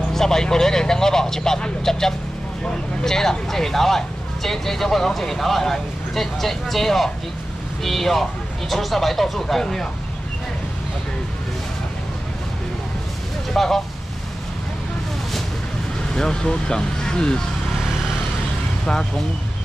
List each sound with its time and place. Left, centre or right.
0.1 s speech: centre
13.5 s speech: centre
16.2 s speech: centre